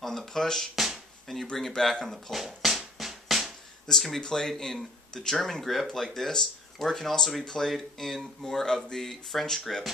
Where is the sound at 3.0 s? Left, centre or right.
Centre.